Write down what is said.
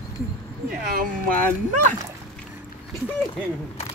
Nyaman na.